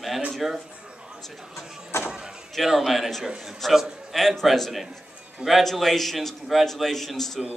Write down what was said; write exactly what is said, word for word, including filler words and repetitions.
Manager, is that your position? General Manager. So, And president. And president. Congratulations, congratulations to